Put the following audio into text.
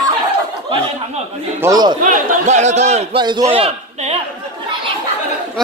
Coi như thắng rồi. Thôi rồi, vậy là thôi, vậy là thua rồi. Để.